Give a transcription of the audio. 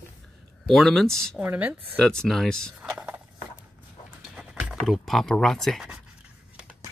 Ornaments. Ornaments. That's nice. Good old paparazzi.